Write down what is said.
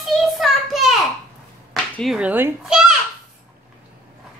See something. Do you really? Yes.